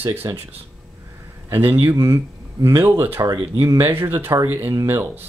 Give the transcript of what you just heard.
6 inches. And then you mill the target. You measure the target in mils.